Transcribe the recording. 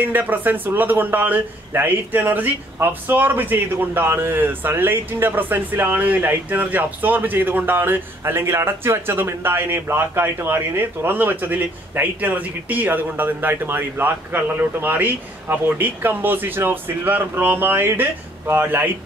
Presence ഉള്ളത് കൊണ്ടാണ്, light energy absorb ചെയ്തുകൊണ്ടാണ്, സൺലൈറ്റിന്റെ പ്രസൻസിലാണ് light energy absorb ചെയ്തുകൊണ്ടാണ്. അല്ലെങ്കിൽ അടച്ചു വെച്ചതും എന്തായനെ ബ്ലാക്ക് ആയിട്ട് മാറിയതിനെ തുറന്നു വെച്ചതിൽ ലൈറ്റ് എനർജി കിട്ടി, അതുകൊണ്ട് അത് എന്തായിട്ട് മാറി? ബ്ലാക്ക് കളറിലോട്ട് മാറി. അപ്പോ decomposition of silver bromide light.